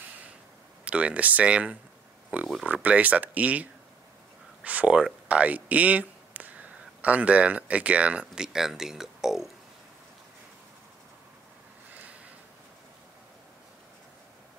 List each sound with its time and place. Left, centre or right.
0.8 s speech: centre
4.6 s speech: centre